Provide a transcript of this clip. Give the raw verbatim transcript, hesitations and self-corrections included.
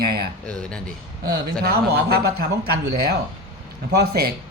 ไงอ่ะ เออนั่นดิ เออเป็นพระหมอพระประธานป้องกันอยู่แล้วหลวงพ่อเสก